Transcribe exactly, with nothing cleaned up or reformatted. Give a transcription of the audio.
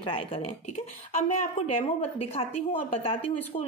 Try करें, ठीक है। अब मैं आपको डेमो दिखाती हूँ और बताती हूँ इसको।